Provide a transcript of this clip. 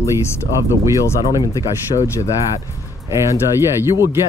Least of the wheels. I don't even think I showed you that. And yeah, you will get